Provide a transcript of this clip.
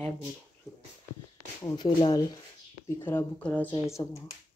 है बहुत खूबसूरत। और फिलहाल बिखरा बुखरा सा है समा।